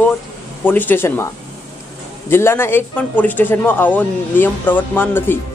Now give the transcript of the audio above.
Police સ્ટેશનમાં. જિલ્લાના એક પણ પોલીસ સ્ટેશનમાં આવો નિયમ પ્રવર્તમાન નથી.